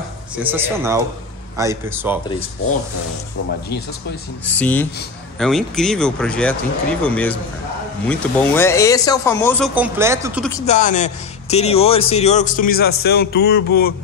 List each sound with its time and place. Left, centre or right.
0.4 s speech: centre
4.5 s speech: centre
9.8 s speech: centre
10.6 s speech: left